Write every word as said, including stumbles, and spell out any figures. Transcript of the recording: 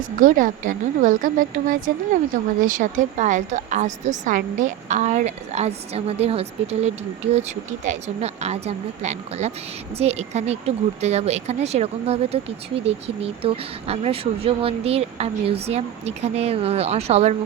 Good afternoon, welcome back to my channel. আমি তোমাদের সাথে পায়েল। তো আজ তো সানডে, আর আজ আমাদের হসপিটালে ডিউটিও ছুটি, তাই জন্য আজ আমরা প্ল্যান করলাম যে এখানে একটু ঘুরতে যাব। এখানে সেরকমভাবে তো কিছুই দেখিনি, তো আমরা সূর্য মন্দির আর মিউজিয়াম এখানে সবার।